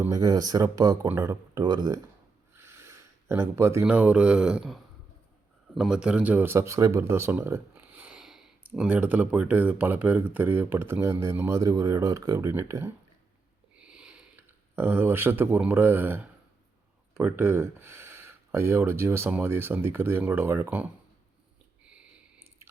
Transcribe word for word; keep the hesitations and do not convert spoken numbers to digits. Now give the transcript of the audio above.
மிக சிறப்பாக கொண்டாடப்பட்டு வருது. எனக்கு பார்த்திங்கன்னா ஒரு நம்ம தெரிஞ்ச ஒரு சப்ஸ்கிரைபர் தான் சொன்னார், இந்த இடத்துல போயிட்டு இது பல பேருக்கு தெரியப்படுத்துங்க, இந்த இந்த மாதிரி ஒரு இடம் இருக்குது அப்படின்ட்டு. அது வருஷத்துக்கு ஒரு முறை போயிட்டு ஐயாவோட ஜீவசமாதியை சந்திக்கிறது எங்களோட வழக்கம்.